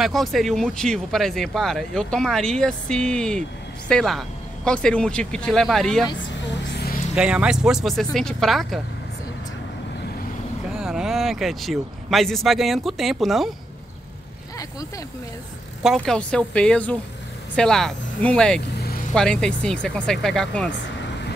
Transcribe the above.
Mas qual seria o motivo, por exemplo? Cara, eu tomaria se, sei lá, qual seria o motivo que te levaria? Ganhar mais força. Ganhar mais força? Você se sente fraca? Sinto. Caraca, tio. Mas isso vai ganhando com o tempo, não? É, com o tempo mesmo. Qual que é o seu peso, sei lá, num leg 45, você consegue pegar quantos?